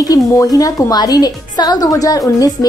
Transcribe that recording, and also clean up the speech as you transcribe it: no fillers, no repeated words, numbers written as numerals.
कि मोहिना कुमारी ने साल 2019 में।